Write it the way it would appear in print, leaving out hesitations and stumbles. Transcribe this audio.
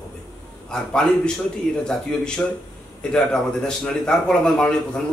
হবে। আর পানির বিষয়টি এটা জাতীয় বিষয়, এটা একটা আমাদের ন্যাশনালি। তারপর আমার মাননীয় প্রধানমন্ত্রী।